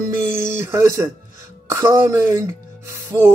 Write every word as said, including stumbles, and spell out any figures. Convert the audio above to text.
Me Harrison coming for.